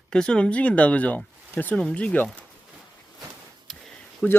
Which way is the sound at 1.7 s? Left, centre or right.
Centre.